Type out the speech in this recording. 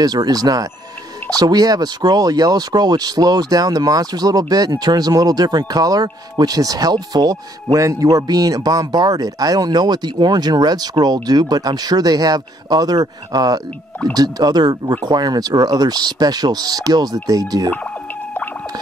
Is or is not. So we have a scroll, a yellow scroll, which slows down the monsters a little bit and turns them a little different color, which is helpful when you are being bombarded. I don't know what the orange and red scroll do, but I'm sure they have other requirements or other special skills that they do.